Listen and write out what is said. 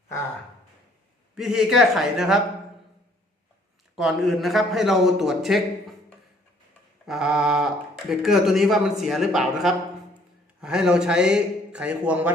วิธีแก้ไขนะครับ ก่อนอื่นนะครับให้เราตรวจเช็ค เบรกเกอร์ตัวนี้ว่ามันเสียหรือเปล่านะครับ ให้เราใช้ไขควงวัด